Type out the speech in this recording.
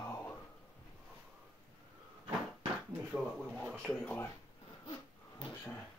Oh. Let me fill that with water straight away. Let's see.